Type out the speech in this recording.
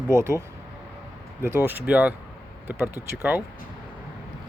Суботу. Для того, щоб я тепер тут чекав.